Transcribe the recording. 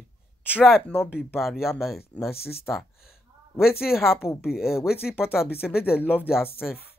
Tribe no be barrier, my sister. Wetin happen be wetin important be say make dem love their self.